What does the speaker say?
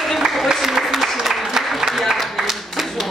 Очень насыщенный день, приятный, тяжелый.